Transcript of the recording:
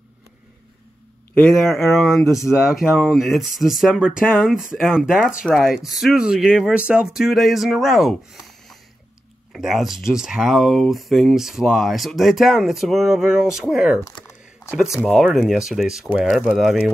Hey there, everyone, this is Alcon. It's December 10th, and that's right, Susie gave herself 2 days in a row. That's just how things fly. So day 10, it's a little bit square. It's a bit smaller than yesterday's square, but I mean,